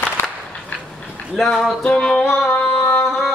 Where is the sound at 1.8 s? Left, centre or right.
Centre.